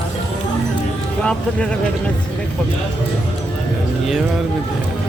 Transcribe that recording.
Şu 6 lira vermesi ne komik. Ya niye vermedi ya?